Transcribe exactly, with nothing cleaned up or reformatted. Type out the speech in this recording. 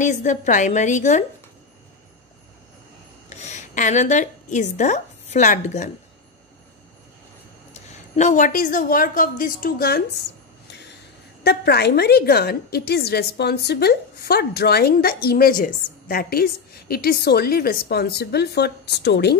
Is the primary gun, another is the flood gun. Now what is the work of these two guns? The primary gun, it is responsible for drawing the images, that is, it is solely responsible for storing.